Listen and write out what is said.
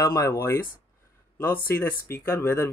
My voice. Now see the speaker whether.